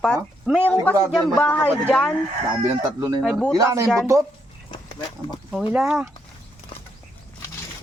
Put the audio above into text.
Mayroon kasi dyan bahay dyan. Sabi ng tatlo na yun. May butas Ilan na yung dyan. buntot? Oh, hila.